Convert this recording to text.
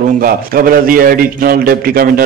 करूंगा। कबल additional deputy commissioner.